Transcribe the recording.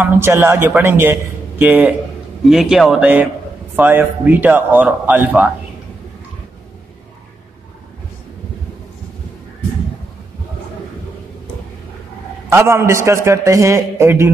हम इंशाल्लाह आगे पढ़ेंगे कि ये क्या होता है 5 बीटा और अल्फा। अब हम डिस्कस करते हैं।